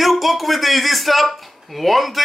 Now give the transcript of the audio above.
You cook with the EasyStep, one thing.